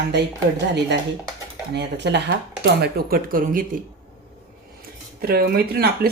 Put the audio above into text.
कांदाही cut झालेला आहे आणि आता चला हा टोमॅटो कट करून घेते. तर मैत्रीण, आपले.